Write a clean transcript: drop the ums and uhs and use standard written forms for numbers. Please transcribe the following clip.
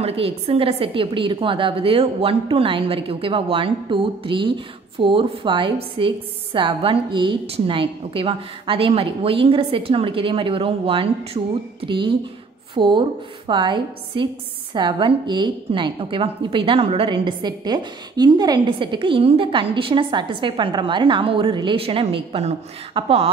நம்மளுக்கு எக்ஸுங்கிற செட் எப்படி இருக்கும்? அதாவது 1 to 9 வரைக்கும், ஓகேவா? 1 2 3 4 5 6 7 8 9, ஓகேவா? அதே மாதிரி ஒய்ங்கிற செட் நம்மளுக்கு இதே மாதிரி வரும், 1 2 3 4 5 6 7 8 9, ஓகேவா? இப்போ இதான் நம்மளோட ரெண்டு செட்டு. இந்த ரெண்டு செட்டுக்கு இந்த கண்டிஷனை சாட்டிஸ்ஃபை பண்ணுற மாதிரி நாம் ஒரு ரிலேஷனை மேக் பண்ணணும். அப்போ.